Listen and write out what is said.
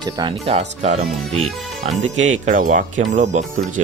ఆస్కారం ఉంది. అందుకే ఇక్కడ వాక్యంలో భక్తుడు.